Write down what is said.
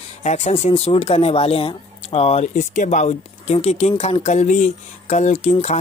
Action scene shoot करने वाले हैं। और इसके बावजूद क्योंकि किंग खान कल किंग खान।